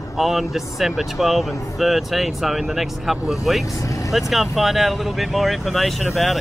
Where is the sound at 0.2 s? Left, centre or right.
Centre.